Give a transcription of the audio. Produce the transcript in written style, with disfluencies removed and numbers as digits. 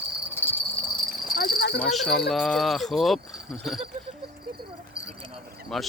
Kaldır kaldır. Maşallah hop.